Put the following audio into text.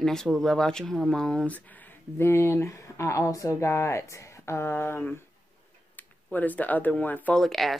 And that's supposed to level out your hormones. Then I also got, what is the other one? Folic acid.